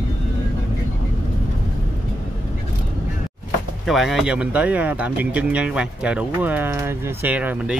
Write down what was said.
Các bạn ơi, giờ mình tới tạm dừng chân nha các bạn, chờ đủ xe rồi mình đi.